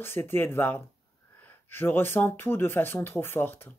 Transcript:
C'était Edvard. Je ressens tout de façon trop forte.